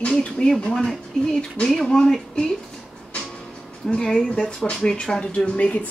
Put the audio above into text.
Eat, we want to eat, we want to eat. Okay, that's what we're trying to do, make it.